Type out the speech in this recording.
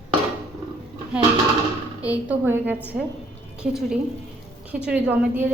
হ্যাঁ, এই তো হয়ে গেছে খিচুড়ি। খিচুড়ি দমে দিয়ে।